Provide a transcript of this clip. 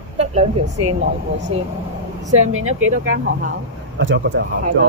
得兩條線來回線，上面有幾多間學校？啊，仲有國際學校，仲有。